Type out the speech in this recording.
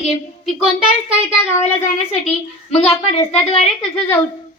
की कोणता रस्ता आहे त्या गावाला जाण्यासाठी, मग आपण रस्त्याद्वारे तसं जाऊ.